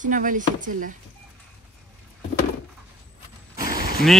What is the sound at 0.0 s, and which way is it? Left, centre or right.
Speech, right.